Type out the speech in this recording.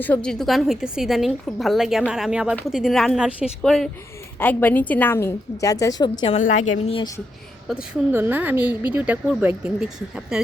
সবজির দোকান হইতেছে ইদানিং, খুব ভালো লাগে আমার। আমি আবার প্রতিদিন রান্নার শেষ করে একবার নিচে নামি, যা যা সবজি আমার লাগে আমি নিয়ে আসি। কত সুন্দর না? আমি এই ভিডিওটা করবো একদিন, দেখি আপনারা।